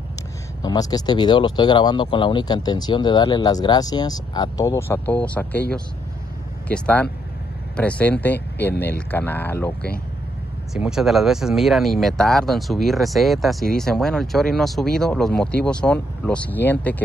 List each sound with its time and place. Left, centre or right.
0.6 s speech: centre
10.7 s speech: centre